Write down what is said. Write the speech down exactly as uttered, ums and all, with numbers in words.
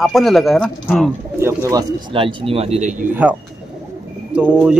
अपन ने लगाया ना? हाँ, ये अपने पास लालचीनी मादी लगी हुई है। हाँ, तो।